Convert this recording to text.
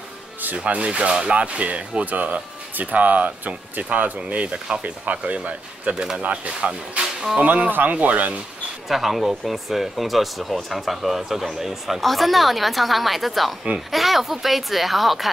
喜欢那个拿铁或者其他种类的咖啡的话，可以买这边的拿铁咖啡。我们韩国人在韩国公司工作的时候，常常喝这种的 instant。哦，真的哦，你们常常买这种？嗯。哎，它有附杯子哎，好好看。